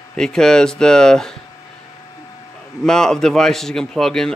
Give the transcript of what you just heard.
Because the amount of devices you can plug in